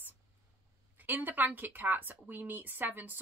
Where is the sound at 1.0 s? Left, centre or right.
Right.